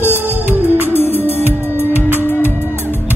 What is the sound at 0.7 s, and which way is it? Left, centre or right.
Music, left.